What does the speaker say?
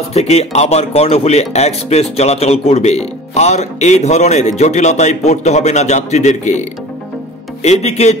থেকে আবার কর্ণফুলী এক্সপ্রেস চলাচল করবে। আর এই ধরনের জটিলতায় পড়তে হবে না যাত্রীদেরকে। এদিকে